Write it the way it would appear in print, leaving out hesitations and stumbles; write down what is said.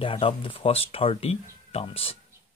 That of the first 30 terms.